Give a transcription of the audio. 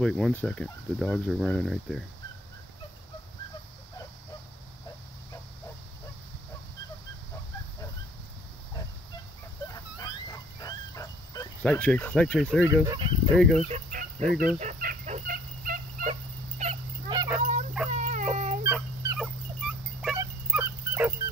Wait 1 second. The dogs are running right there. Sight chase, sight chase. There he goes. There he goes. There he goes.